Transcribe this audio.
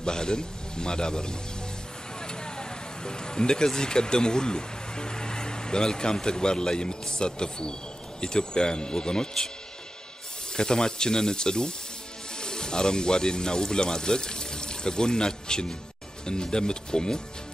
ባህልን ማዳበር ነው። እንደ ከዚህ ቀደሙ ሁሉ በመልካም ተግባር ላይ የምትሳተፉ ኢትዮጵያውያን ወገኖች ከተማችንን ጽዱ፣ አረንጓዴና ውብ ለማድረግ ከጎናችን እንደምትቆሙ።